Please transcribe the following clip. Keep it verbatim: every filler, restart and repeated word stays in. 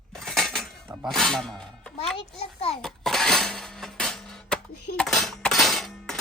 आता बसला ना. बारीक कर.